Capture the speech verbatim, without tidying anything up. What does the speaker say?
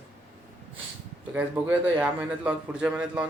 तर काय बघूया आता, ह्या महिन्यात लॉन्च, पुढच्या महिन्यात लॉन्च.